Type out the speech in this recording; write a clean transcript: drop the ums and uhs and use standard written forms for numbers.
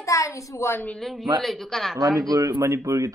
ꯇꯥꯔꯤꯃꯤ ꯁꯤ 1 million view ꯂꯩꯗꯣ ꯀꯅꯥ ꯇꯥꯔꯝꯗꯣꯏꯅꯣ? ꯃꯅꯤꯄꯨꯔꯒꯤ꯫